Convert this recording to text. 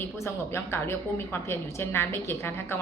ผู้สงบย่อมกล่าวเรียกผู้มีความเพียรอยู่เช่นนั้น ไม่เกียจคร้านทั้งกลาง